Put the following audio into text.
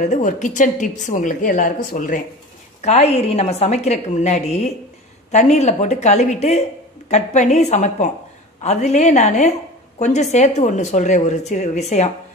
ஒரு kitchen tips உங்களுக்கு எல்லாருக்கும் சொல்கிறேன். காய்கறி நம்ம சமைக்கிறதுக்கு முன்னாடி தண்ணீரில் போட்டு கழுவிட்டு கட் பண்ணி சமைப்போம். அதிலே நான் கொஞ்சம் சேர்த்து ஒன்று சொல்கிறேன், ஒரு சிறு விஷயம்.